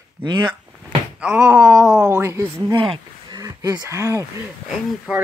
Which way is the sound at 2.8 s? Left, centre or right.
Right.